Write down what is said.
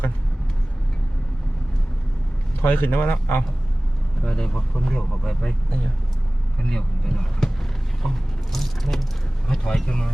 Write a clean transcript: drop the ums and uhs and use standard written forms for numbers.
กันถอยขึ้นนะวะเนาะเอา ไปเลยบ่คนเลี้ยวเข้าไปไป ได้อยู่ คนเลี้ยวขึ้นไปหน่อย เอาเอาได้ ให้ถอยจังหน่อย